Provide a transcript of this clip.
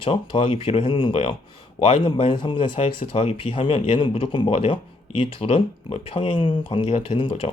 그쵸? 더하기 b로 해놓는 거예요. Y는 마이너스 3분의 4x 더하기 b 하면 얘는 무조건 뭐가 돼요? 이 둘은 뭐 평행 관계가 되는 거죠.